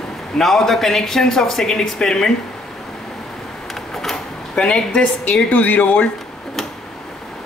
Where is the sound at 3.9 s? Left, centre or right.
Centre.